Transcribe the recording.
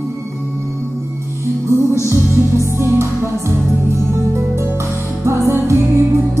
Губы шепчут во сне: позови, позови, будто.